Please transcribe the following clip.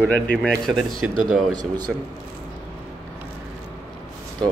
ওটা ডিমে একসাথে সিদ্ধ দেওয়া হয়েছে, বুঝছেন তো।